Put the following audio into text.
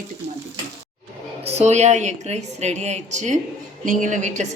வீட்டுக்கு மாற்றிக்கலாம். Soya egg rice ready ஆயிடுச்சு. நீங்களும் வீட்டில்.